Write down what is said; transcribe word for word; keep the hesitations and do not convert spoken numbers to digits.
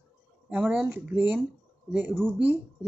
Emerald green, ruby.